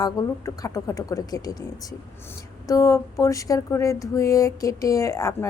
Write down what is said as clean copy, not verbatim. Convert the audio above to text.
পাগুলো একটু খাটো খাটো করে কেটে নিয়েছি। তো পরিষ্কার করে ধুয়ে কেটে আপনার।